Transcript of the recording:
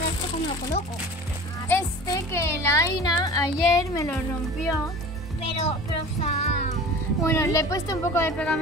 Esto cómo lo coloco. Este que la Aina ayer me lo rompió. Pero está... Bueno, le he puesto un poco de pegamento.